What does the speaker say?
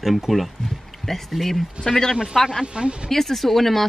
Cola. Beste Leben. Sollen wir direkt mit Fragen anfangen? Wie ist es so ohne Marcel?